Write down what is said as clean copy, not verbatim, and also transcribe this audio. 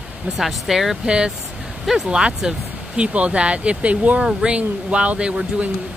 Massage therapists. There's lots of people that if they wore a ring while they were doing